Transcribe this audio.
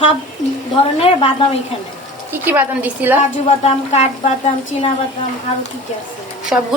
সব ধরনের বাদাম এখানে। কি কি বাদাম দিছিল? কাজু বাদাম, কাঠ বাদাম, চীনা বাদাম, আরো কি কি আছে। সবগুলো।